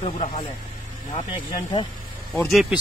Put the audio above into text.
बुरा हाल है, यहाँ पे एक्सीडेंट है। और जो।